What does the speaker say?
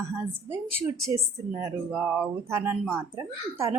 Husband shoot చేస్తున్నారు. Wow, తనని మాత్రం తను.